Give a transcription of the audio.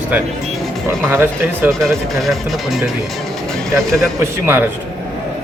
आहे. पण महाराष्ट्र हे सहकाराची खऱ्या अर्थानं पंढरी आहे आणि त्यातल्या त्यात पश्चिम महाराष्ट्र.